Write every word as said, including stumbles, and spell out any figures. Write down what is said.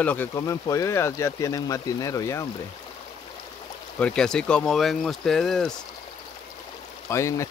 Los que comen pollo ya, ya tienen matinero ya, hombre. Porque así como ven ustedes, hoy en